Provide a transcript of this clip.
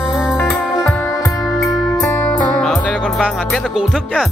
Đây là con vang test là cụ thức nhá.